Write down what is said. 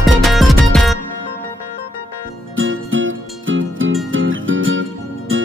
(no speech)